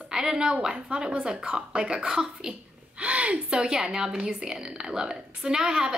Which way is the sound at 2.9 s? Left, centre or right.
Right.